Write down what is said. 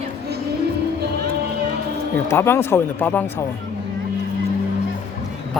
바방사원이네, 바방사원.